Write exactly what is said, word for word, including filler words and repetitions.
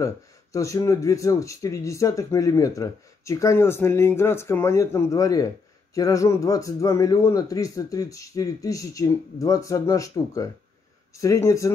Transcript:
Толщиной две целых четыре десятых миллиметра чеканилась на Ленинградском монетном дворе тиражом двадцать два миллиона триста тридцать четыре тысячи двадцать одна штука. Средняя цена.